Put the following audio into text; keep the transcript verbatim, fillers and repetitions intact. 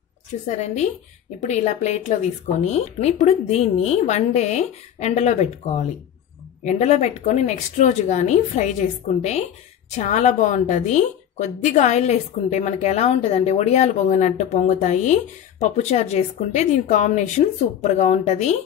చూసారండి, ఇప్పుడు ఇలా ప్లేట్లో తీసుకొని ఇప్పుడు దీన్ని వన్ డే ఎండలో పెట్టుకోవాలి. ఎండలో పెట్టుకొని నెక్స్ట్ రోజు కానీ ఫ్రై చేసుకుంటే చాలా బాగుంటుంది. కొద్దిగా ఆయిల్ వేసుకుంటే మనకి ఎలా ఉంటుందంటే వడియాలు పొంగినట్టు పొంగుతాయి. పప్పుచారు చేసుకుంటే దీని కాంబినేషన్ సూపర్గా ఉంటుంది.